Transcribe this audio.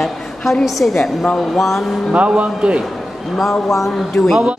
How do you say that? Mawangdui. Mawangdui.